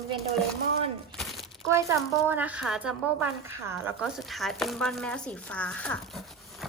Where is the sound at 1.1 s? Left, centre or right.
Centre.